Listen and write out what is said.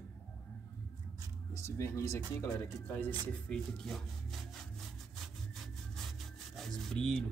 Esse verniz aqui, galera, que traz esse efeito aqui, ó. Traz brilho.